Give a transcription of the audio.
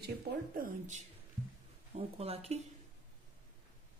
É importante. Vamos colar aqui?